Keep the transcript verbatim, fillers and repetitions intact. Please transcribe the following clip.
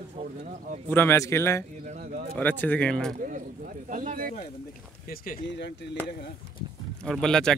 पूरा मैच खेलना है और अच्छे से खेलना है। और बल्ला चेक।